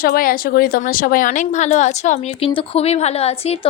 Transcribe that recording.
সবাই আশা করি তোমরা সবাই অনেক ভালো আছো, আমিও কিন্তু খুবই ভালো আছি। তো।